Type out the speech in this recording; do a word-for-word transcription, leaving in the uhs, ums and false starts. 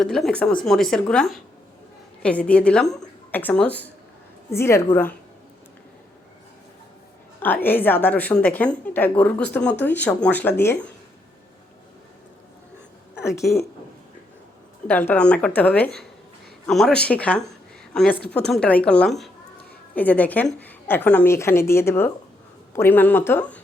দিলাম এক চামচ মরিচের গুঁড়া, এই যে দিয়ে দিলাম এক চামচ জিরার গুঁড়া। আর এই যে আদা রসুন দেখেন, এটা গরুর গোস্তের মতোই সব মশলা দিয়ে আর কি ডালটা রান্না করতে হবে। আমারও শেখা, আমি আজকে প্রথম ট্রাই করলাম। এই যে দেখেন, এখন আমি এখানে দিয়ে দেব পরিমাণ মতো।